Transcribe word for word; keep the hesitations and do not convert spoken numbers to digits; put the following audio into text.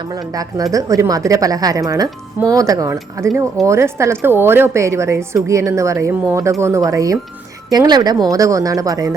നമ്മൾ ഉണ്ടാക്കുന്നത് ഒരു മധുര പലഹാരമാണ്, മോദകമാണ്. അതിന് ഓരോ സ്ഥലത്ത് ഓരോ പേര് പറയും. സുഖിയൻ എന്ന് പറയും, മോദകം എന്ന് പറയും. ഞങ്ങളിവിടെ മോദകം എന്നാണ് പറയുന്നത്.